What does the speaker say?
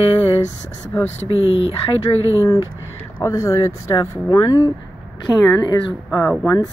Is supposed to be hydrating, all this other good stuff. One can is 1